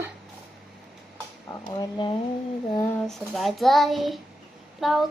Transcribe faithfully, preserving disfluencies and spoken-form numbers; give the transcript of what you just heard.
ออกมาแล้วเราสบายใจ เรา